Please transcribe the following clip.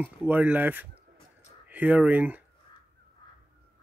Wildlife here in.